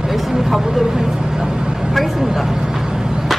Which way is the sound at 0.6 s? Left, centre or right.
Centre.